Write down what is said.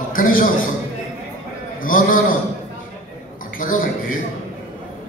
ఒక్క నిమిషం sir. No no no, అట్లా కాదండి.